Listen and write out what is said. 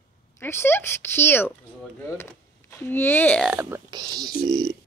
This looks cute. Does it look good? Yeah, but cute.